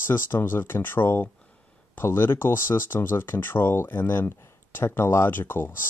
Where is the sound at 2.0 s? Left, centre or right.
Left.